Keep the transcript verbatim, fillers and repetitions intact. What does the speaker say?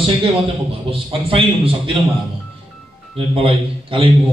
खरसाङकै मात्रै म भर बस कन्फाइन हुन सक्दिनँ म अब, किनभने मलाई कालिम्पोङ।